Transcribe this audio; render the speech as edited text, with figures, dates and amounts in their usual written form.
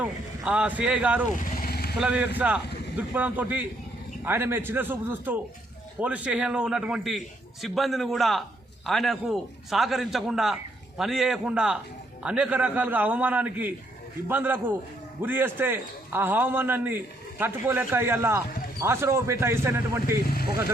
ఆ సిఐ గారు కుల వివక్ష దృక్పథంతో ఆయన మీద చిన్న చూపు చూస్తూ పోలీస్ స్టేషన్లో ఉన్నటువంటి సిబ్బందిని కూడా ఆయనకు సహకరించకుండా, పని చేయకుండా అనేక రకాలుగా అవమానానికి, ఇబ్బందులకు గురి చేస్తే ఆ అవమానాన్ని తట్టుకోలేక ఇలా ఆశ్రమపేట అయినటువంటి ఒక.